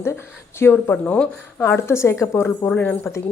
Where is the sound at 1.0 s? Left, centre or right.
Centre.